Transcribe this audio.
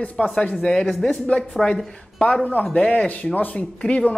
Passagens aéreas desse Black Friday para o Nordeste, nosso incrível.